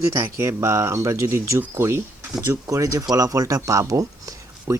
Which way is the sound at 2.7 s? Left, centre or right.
Right.